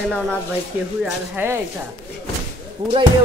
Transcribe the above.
नवनाथ भाई केहू यार है ऐसा पूरा ये।